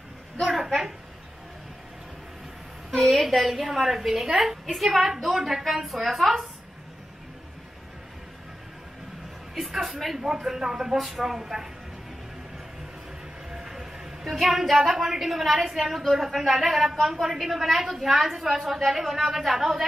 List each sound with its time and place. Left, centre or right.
2.9 s a woman's voice: centre
9.6 s a woman's voice: centre
10.2 s a woman's voice: centre
13.6 s a woman's voice: centre